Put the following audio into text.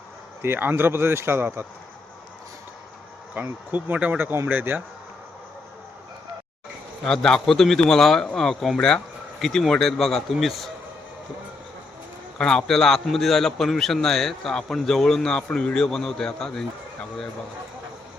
ते आंध्र प्रदेशला जातात, कारण खूप मोठ्या मोठ्या कोंबड्या आहेत या. दाखवतो मी तुम्हाला कोंबड्या किती मोठ्या आहेत बघा तुम्हीच, कारण आपल्याला आतमध्ये जायला परमिशन नाही आहे, तर आपण जवळून आपण व्हिडिओ बनवतोय आता. त्यामुळे बघा.